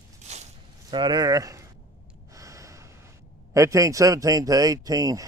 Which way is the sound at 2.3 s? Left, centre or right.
Centre.